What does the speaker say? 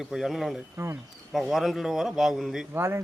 ఇప్పుడు ఎండలు ఉన్నాయి. మాకు వారంటీలో కూడా బాగుంది.